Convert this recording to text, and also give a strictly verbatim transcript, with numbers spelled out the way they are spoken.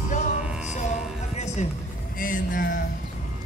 So, so aggressive. And uh,